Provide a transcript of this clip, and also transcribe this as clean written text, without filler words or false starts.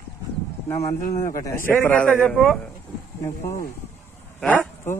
నా మనసులో ఉన్నది ఒకటే. చెప్పు. నువ్వు.